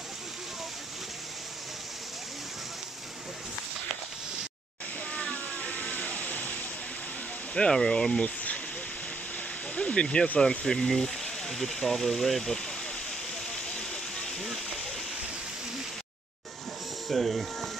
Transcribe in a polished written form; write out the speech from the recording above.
Yeah, we're almost. Haven't been here since we moved a bit farther away, but so.